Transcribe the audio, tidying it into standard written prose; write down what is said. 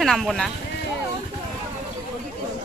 নামবো না।